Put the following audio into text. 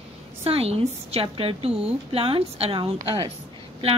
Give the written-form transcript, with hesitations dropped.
Science Chapter 2, Plants Around Us.